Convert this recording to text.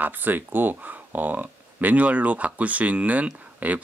앞서 있고 매뉴얼로 바꿀 수 있는